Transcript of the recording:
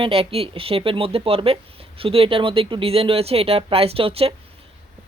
একই শেপের মধ্যে পড়বে, শুধু এটার মধ্যে একটু ডিজাইন রয়েছে। এটার প্রাইসটা হচ্ছে